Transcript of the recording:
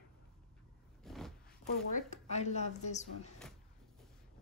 For work, I love this one.